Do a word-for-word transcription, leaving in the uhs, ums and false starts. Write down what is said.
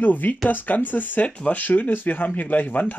Wiegt das ganze Set. Was schön ist, wir haben hier gleich Wand.